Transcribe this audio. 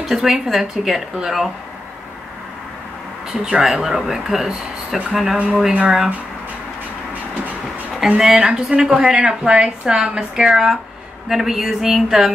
Just waiting for them to get a little, to dry a little bit because it's still kind of moving around. And then I'm just gonna go ahead and apply some mascara. I'm gonna be using the